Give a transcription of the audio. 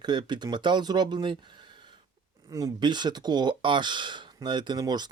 Під метал зроблений. Ну, більше такого аж навіть не можу.